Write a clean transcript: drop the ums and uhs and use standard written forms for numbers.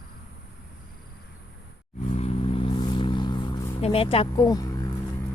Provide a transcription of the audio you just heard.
เดี๋ยวแม่จับกุ้ง